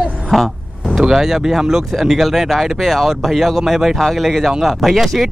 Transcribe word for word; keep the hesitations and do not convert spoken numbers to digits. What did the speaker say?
हाँ तो गाइस अभी हम लोग निकल रहे हैं राइड पे और भैया को मैं बैठा के लेके जाऊंगा। भैया सीट।